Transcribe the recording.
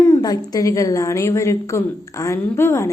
பக்தர்கள் அனைவருக்கும் அன்பு.